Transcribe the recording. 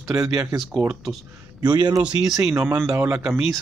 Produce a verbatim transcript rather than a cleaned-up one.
Tres viajes cortos. Yo ya los hice y no me han dado la camisa.